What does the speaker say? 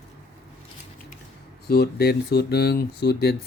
สูตรเด่นสูตรหนึ่งสูตรเด่น